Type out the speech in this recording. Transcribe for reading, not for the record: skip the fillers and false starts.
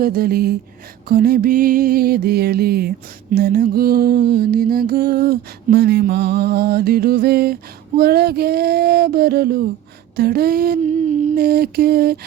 ಕೊನೆ ಬೀದಿಯಲಿ ನನಗೂ ನಿನಗೂ ಮನೆ ಮಾಡಿರುವೆ, ಒಳಗೆ ಬರಲು ತಡೆಯಿನ್ನೇಕೆ.